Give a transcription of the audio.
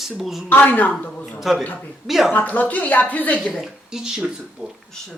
Bozuluyor. Aynı anda bozuluyor. Tabii. Bir anda. Patlatıyor ya, füze gibi. İç yırtık bu. İşte.